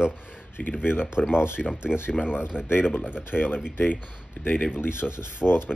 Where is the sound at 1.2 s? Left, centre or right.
Left.